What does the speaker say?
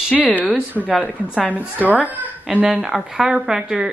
Shoes we got at the consignment store. And then our chiropractor